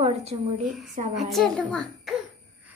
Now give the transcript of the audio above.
കുറച്ചും കൂടി സവാള.